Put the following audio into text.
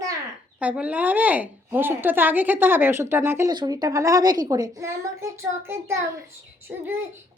না। তাই বললে হবে? ওষুধটা তো আগে খেতে হবে, ওষুধটা না খেলে শরীরটা ভালো হবে কি করে? না, আমাকে চকেট দাও শুধু।